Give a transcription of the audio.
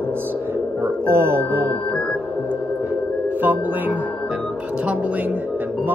Were all over, fumbling and tumbling and